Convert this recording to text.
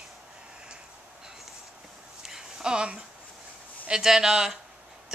And then,